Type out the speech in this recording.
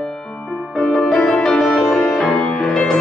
(no speech)